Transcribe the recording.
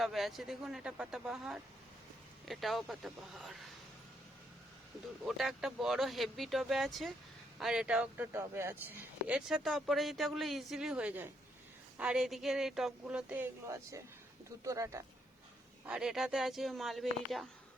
টবে আছে দেখুন, এটা পাতাবাহার, এটাও পাতাবাহার। ওটা একটা বড় হেভি টবে আছে, আর এটাও একটা টবে আছে। এর সাথে অপরাজিতাগুলো ইজিলি হয়ে যায়। আর এদিকের এই টবগুলোতে এগুলো আছে ধুতরাটা, আর এটাতে আছে মালবেরিটা।